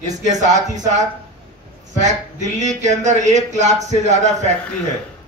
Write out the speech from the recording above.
इसके साथ ही साथ दिल्ली के अंदर 1 लाख से ज्यादा फैक्ट्री है।